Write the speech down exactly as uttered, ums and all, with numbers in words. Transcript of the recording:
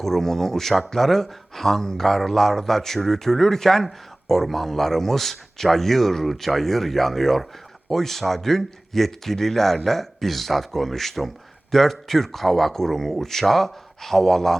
Kurumu'nun uçakları hangarlarda çürütülürken ormanlarımız cayır cayır yanıyor. Oysa dün yetkililerle bizzat konuştum. Dört Türk Hava Kurumu uçağı havalan.